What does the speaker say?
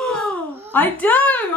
I do!